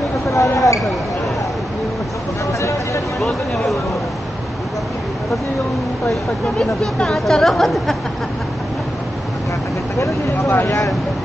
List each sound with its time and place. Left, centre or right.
0.3 s speech: left
3.2 s speech: centre
6.6 s speech: centre
9.9 s speech: left